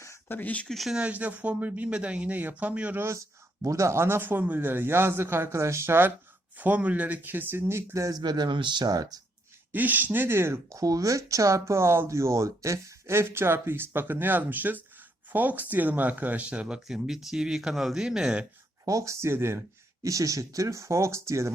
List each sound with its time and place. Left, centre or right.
0.3 s speech: left
0.7 s speech: centre
0.9 s speech: right
3.0 s speech: right
6.6 s speech: right
7.5 s speech: right
7.9 s speech: right
8.9 s speech: right
9.7 s speech: right
10.8 s speech: right; by 16.8 s centre
16.8 s speech: centre
18.9 s speech: right
20.0 s speech: right